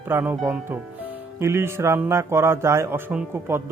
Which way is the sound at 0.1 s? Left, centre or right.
Right.